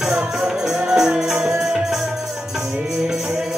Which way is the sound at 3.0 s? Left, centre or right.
Centre.